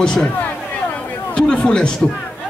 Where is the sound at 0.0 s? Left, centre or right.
Centre.